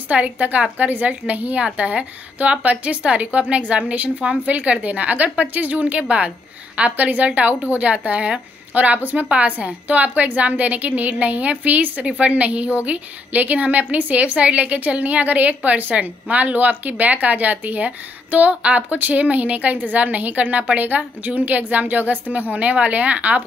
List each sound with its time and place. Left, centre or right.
0.1 s a woman's voice: right